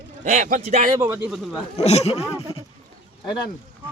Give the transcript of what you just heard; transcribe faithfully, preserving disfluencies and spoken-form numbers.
เอ๊ะเพิ่นสิได้ได้บ่วันนี้เพิ่นว่า ไอ้นั่น